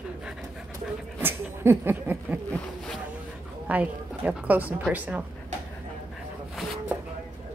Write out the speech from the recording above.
Hi, up close and personal.